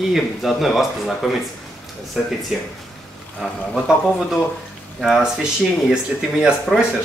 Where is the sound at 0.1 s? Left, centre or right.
Centre.